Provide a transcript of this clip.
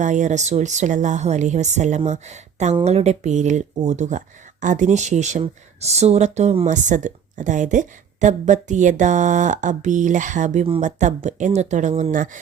റസൂൽ സ്വല്ലല്ലാഹു അലൈഹി വസല്ലമ തങ്ങളുടെ പേരിൽ ഓതുക. അതിനുശേഷം സൂറത്തുൽ മസദ്, അതായത് തബ്ബത്ത് യദാ അബീ ലഹബിൻ വതബ് എന്ന് തുടങ്ങുന്ന